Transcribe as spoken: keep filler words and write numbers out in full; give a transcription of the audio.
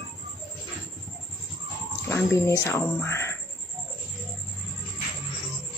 Klambine sak omah.